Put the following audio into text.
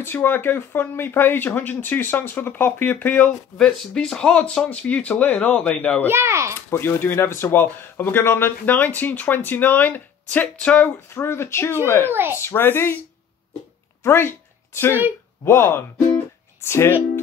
To our GoFundMe page, 102 Songs for the Poppy Appeal. These are hard songs for you to learn, aren't they, Noah? Yeah. But you're doing ever so well. And we're going on 1929, Tiptoe Through the Tulips. Ready? 3, 2, 1. Tiptoe.